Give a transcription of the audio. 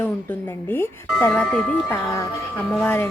ఉంటుందండి. తర్వాత ఇది అమ్మవారి.